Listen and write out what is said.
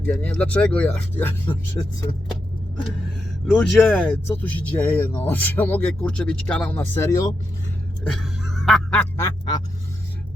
Nie? Dlaczego ja? Ludzie, co tu się dzieje, no? Czy ja mogę, kurczę, mieć kanał na serio?